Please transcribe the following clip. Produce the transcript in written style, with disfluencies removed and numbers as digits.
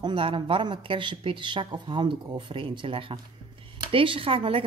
Om daar een warme kersenpitten zak of handdoek overheen te leggen. Deze ga ik nou lekker.